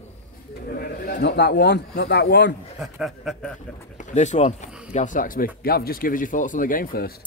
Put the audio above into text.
Not that one, not that one. This one, Gav Saxby. Gav, just give us your thoughts on the game first.